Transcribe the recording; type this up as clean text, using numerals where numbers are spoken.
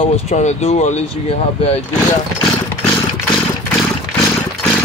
I was trying to do, or at least you can have the idea.